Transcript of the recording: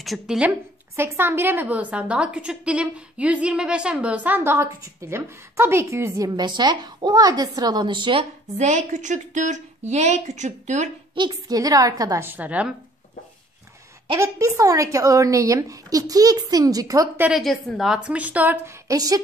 Küçük dilim. 81'e mi bölsen daha küçük dilim, 125'e mi bölsen daha küçük dilim? Tabii ki 125'e. O halde sıralanışı Z küçüktür, Y küçüktür, X gelir arkadaşlarım. Evet, bir sonraki örneğim 2x'inci kök derecesinde 64 eşit.